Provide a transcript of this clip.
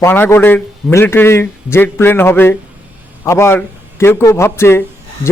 পানাগড়ের military jet plane হবে। আবার কেউ কেউ ভাবছে যে।